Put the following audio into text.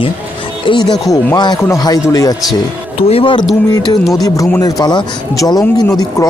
এই দেখো মা এখনো হাই তুলে যাচ্ছে। তো এবার 2 মিনিটের নদী ভ্রমণের পালা। জলঙ্গি নদী ক্রস।